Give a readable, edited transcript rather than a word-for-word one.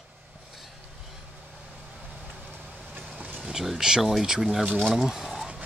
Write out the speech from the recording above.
To show each and every one of them.